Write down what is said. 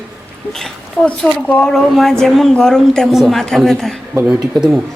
প্রচুর গরম, আর যেমন গরম তেমন মাথা ব্যথা। ভাবি, আমি টিপে দেবো।